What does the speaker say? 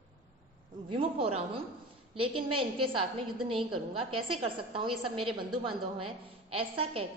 विमुख हो रहा हूँ, लेकिन मैं इनके साथ में युद्ध नहीं करूँगा। कैसे कर सकता हूँ, ये सब मेरे बंधु बांधव हैं। ऐसा कहकर।